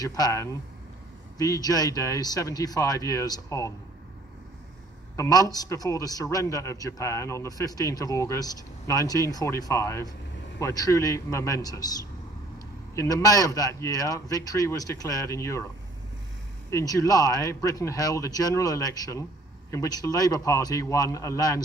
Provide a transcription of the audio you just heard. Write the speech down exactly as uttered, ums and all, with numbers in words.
Japan, V J Day seventy-five years on. The months before the surrender of Japan on the fifteenth of August nineteen forty-five were truly momentous. In the May of that year, victory was declared in Europe. In July, Britain held a general election in which the Labour Party won a landslide.